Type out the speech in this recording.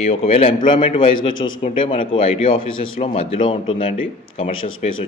ఒకవేళ ఎంప్లాయ్మెంట్ వైజ్గా చూసుకుంటే మనకు IT ఆఫీసెస్లో మధ్యలో ఉంటుందండి కమర్షియల్ స్పేస్.